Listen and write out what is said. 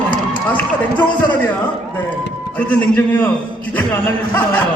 아, 진짜 냉정한 사람이야. 네. 저도 냉정해요. 규칙을 안 알려주잖아요.